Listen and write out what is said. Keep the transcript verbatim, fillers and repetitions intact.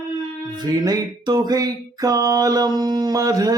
வினைத்தொகை காலம். மத.